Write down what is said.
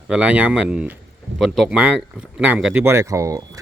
เวลายามมันฝนตกมาน้ำก็ที่บ่ได้เข้า